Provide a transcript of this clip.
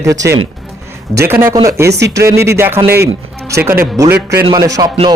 বেঁধেছে। যেখানে এখনো এসি ট্রেনেরই দেখা নেই, সেখানে বুলেট ট্রেন মানে স্বপ্ন।